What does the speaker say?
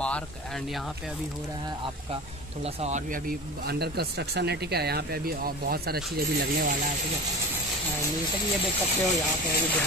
Park. And यहाँ पे अभी हो रहा है आपका थोड़ा सा और भी अभी अंडर कंस्ट्रक्शन है, ठीक है। यहाँ पे अभी बहुत सारा चीज़ अभी लगने वाला है, ठीक है। एंड जैसा कि ये देख सकते हो यहाँ पे अभी।